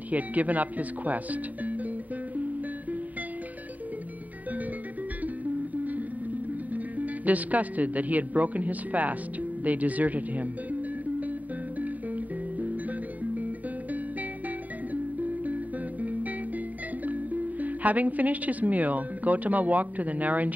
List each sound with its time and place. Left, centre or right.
0.1 s speech: right
2.3 s music: right
6.7 s speech: right
14.9 s music: right
17.0 s speech: right